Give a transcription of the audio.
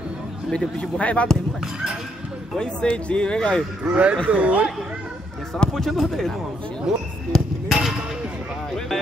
Meteu o pitbull raivado mesmo, mano. Foi incentivo, hein, Caio? Tu é doido. É só na pontinha dos dedos, mano. Vai.